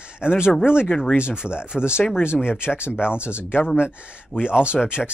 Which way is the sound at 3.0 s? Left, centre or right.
Left.